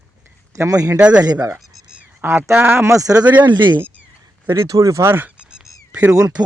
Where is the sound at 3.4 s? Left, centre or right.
Right.